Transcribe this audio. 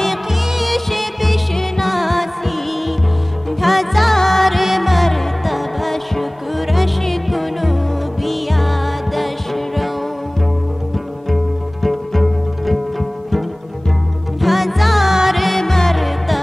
خویش بشناسی، هزار مرتبه شکرش کن و بیادش رو. هزار مرتبه.